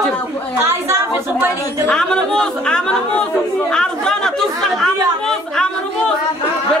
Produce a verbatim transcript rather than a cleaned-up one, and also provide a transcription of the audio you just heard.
Aamina Muuse, Aamina Muuse, Arizona, Tucson, Aamina Muuse, Aamina Muuse.